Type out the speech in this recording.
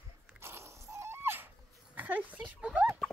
خیسیش بگو.